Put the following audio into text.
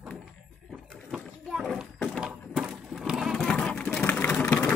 Tidak.